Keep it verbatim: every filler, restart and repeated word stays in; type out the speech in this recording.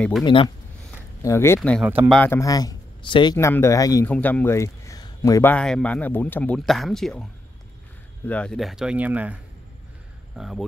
mười bốn mười lăm. Gate này khoảng trăm ba mươi, trăm hai mươi. xê ích năm đời hai nghìn không trăm mười ba em bán là bốn trăm bốn mươi tám triệu. Giờ thì để cho anh em là bốn.